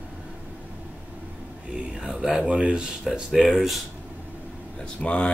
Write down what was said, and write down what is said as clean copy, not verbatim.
See how that one is? That's theirs. That's mine.